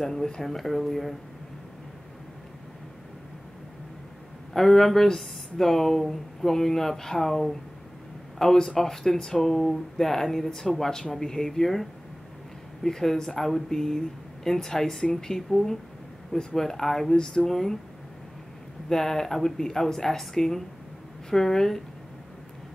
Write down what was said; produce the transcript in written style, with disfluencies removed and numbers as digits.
Done with him earlier. I remember, though, growing up, how I was often told that I needed to watch my behavior because I would be enticing people with what I was doing, that I was asking for it.